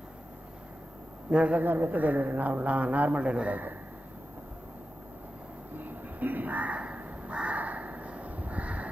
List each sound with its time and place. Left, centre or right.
1.3 s a man's voice: right
1.6 s a woman's voice: right
5.8 s crow: right